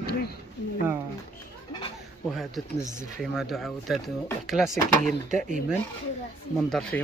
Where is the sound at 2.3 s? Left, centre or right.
Centre.